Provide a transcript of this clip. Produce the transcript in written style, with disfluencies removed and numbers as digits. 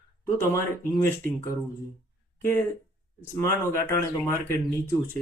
તો તમારે ઇન્વેસ્ટિંગ કરવું જોઈએ કે માનો કે અટાણે તો માર્કેટ નીચું છે.